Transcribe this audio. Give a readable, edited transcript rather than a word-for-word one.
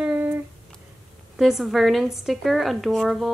This Vernon sticker, adorable.